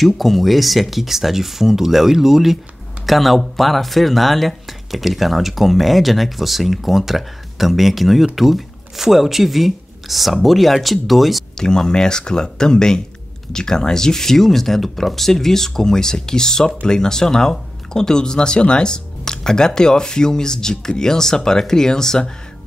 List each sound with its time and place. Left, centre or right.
0.0 s speech: centre
11.5 s speech: centre